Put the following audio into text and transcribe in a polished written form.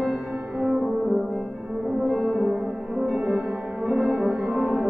(no speech)